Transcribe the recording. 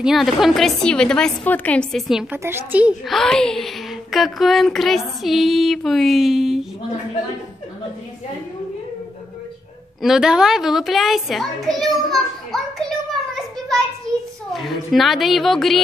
Не надо, какой он красивый. Давай сфоткаемся с ним. Подожди. Ай, какой он красивый. Ну давай, вылупляйся. Он клювом разбивает яйцо. Надо его греть.